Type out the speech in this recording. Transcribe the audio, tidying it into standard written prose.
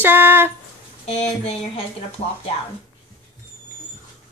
And then your head's gonna plop down.